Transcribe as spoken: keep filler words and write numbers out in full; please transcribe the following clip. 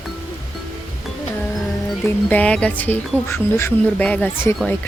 দেন bag আছে, খুব সুন্দর সুন্দর ব্যাগ আছে কয়েক।